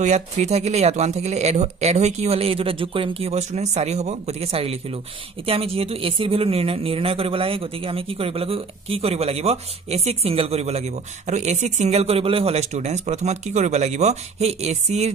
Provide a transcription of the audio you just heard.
ইয়াত 3 থাকিলে, ইয়াত 1 থাকিলে, এড হৈ কি হ'লে, এই দুটা যোগ কৰিম, কি হ'ব ষ্টুডেণ্ট? 4 হ'ব। গতিকে 4 লিখিলোঁ। এতিয়া আমি যিহেতু এ চিৰ ভেলু নিৰ্ণয় কৰিব লাগে, গতিকে আমি কি কৰিব লাগিব? এ চিক ছিংগল কৰিব লাগিব। আৰু এ চিক ছিংগল কৰিবলৈ হ'লে ষ্টুডেণ্টছ, প্ৰথমত কি কৰিব লাগিব? সেই এ চিৰ